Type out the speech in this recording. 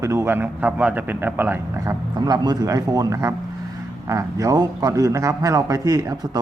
ไปดูกันครับว่าจะเป็นแอปอะไรนะครับสำหรับมือถือ iPhone นะครับ เดี๋ยวก่อนอื่นนะครับ ให้เราไปที่ App Store.